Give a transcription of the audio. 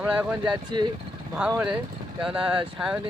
আমরা এখন যাচ্ছি ভাঙড়ে, কেননা সায়নী।